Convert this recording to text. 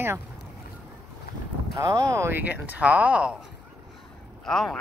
Hang on. Oh, you're getting tall. Oh,